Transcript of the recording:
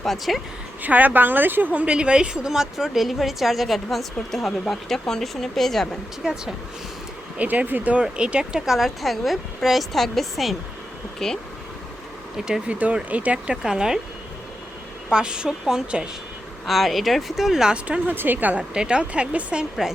আছে। সারা বাংলাদেশে home delivery, শুধুমাত্র ডেলিভারি চার্জ আগে অ্যাডভান্স করতে হবে, বাকিটা কন্ডিশনে পেয়ে যাবেন, ঠিক আছে? এটার ভিতর এটা একটা কালার থাকবে, প্রাইস থাকবে সেম। ওকে, এটার ভিতর এটা একটা কালার 550। আর এটার ভিতর লাস্ট ওয়ান হচ্ছে এই কালারটা, এটাও থাকবে সেম প্রাইস।